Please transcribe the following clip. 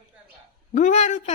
ગુવાર ઉતાર.